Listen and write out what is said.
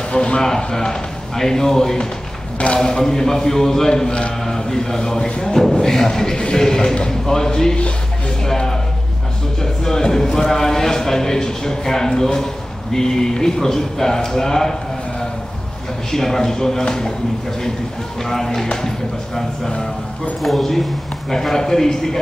Formata ai noi da una famiglia mafiosa in una villa dorica e oggi questa associazione temporanea sta invece cercando di riprogettarla. La piscina avrà bisogno anche di alcuni interventi strutturali anche abbastanza corposi. La caratteristica